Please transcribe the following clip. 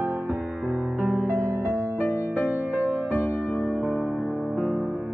(no speech)